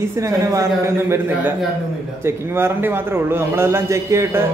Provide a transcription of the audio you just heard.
അങ്ങനെ വാറണ്ടി ഒന്നും വരുന്നില്ല. ഗ്യാരണ്ടി ഒന്നുമില്ല. ചെക്കിംഗ് വാറണ്ടി മാത്രമേ ഉള്ളൂ. നമ്മളെല്ലാം ചെക്ക് ചെയ്തിട്ട്.